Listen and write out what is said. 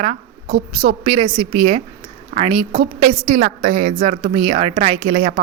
खूप सोपी रेसिपी आहे आणि खूप टेस्टी लागतं हे जर तुम्ही ट्राय केलं ह्या.